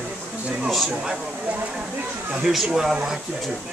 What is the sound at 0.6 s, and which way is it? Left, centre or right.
Speech, centre.